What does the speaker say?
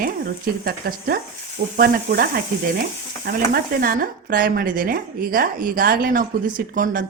ರುಚಿಗೆ ತಕ್ಕಷ್ಟು ಉಪ್ಪನ್ನು ಕೂಡ ಹಾಕಿದ್ದೇನೆ. ಆಮೇಲೆ ಮತ್ತೆ ನಾನು ಫ್ರೈ ಮಾಡಿದ್ದೇನೆ. ಈಗಾಗಲೇ ನಾವು ಕುದಿಸಿಟ್ಕೊಂಡಂಥ.